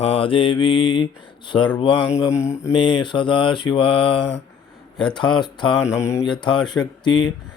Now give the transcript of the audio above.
ಮಹಾದೇವಿ ಸರ್ವಾಂಗಂ ಮೇ ಸದಾಶಿವ. ಯಥಾಸ್ಥಾನಂ ಯಥಾಶಕ್ತಿ.